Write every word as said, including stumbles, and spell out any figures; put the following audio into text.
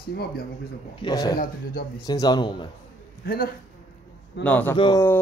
Sì, ma abbiamo questo qua. Lo so. L'altro li ho già visto. Senza nome. Eh no. No, sta qua.